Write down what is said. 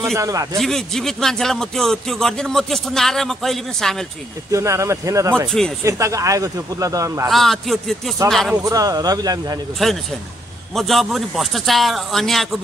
जीवित मान्छेलाई म त्यो गर्दिनँ। म त्यस्तो नारामा कहिले पनि सामेल छुइनँ। त्यो नारामा थिएन म छुइनँ। एकताको आएको थियो पुतला दहन भएको त्यो त्यस्तो नारामा र रवि लामिछानेको छैन। म जब पनि भ्रष्टाचार अन्यायको।